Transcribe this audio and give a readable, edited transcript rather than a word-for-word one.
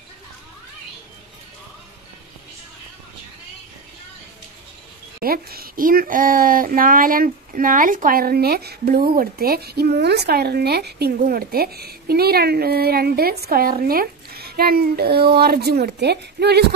ഈ നാല് സ്ക്വയറിന് ബ്ലൂ കൊടുത്ത്, ഈ 3 സ്ക്വയറിന് പിങ്കും കൊടുത്ത്, പിന്നെ ഈ രണ്ട് സ്ക്വയറിന് 2 ഓറഞ്ചും കൊടുത്ത്, പിന്നെ ഒരു